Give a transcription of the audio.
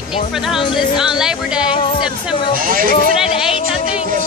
For the homeless on Labor Day, September, today the 8th, I think.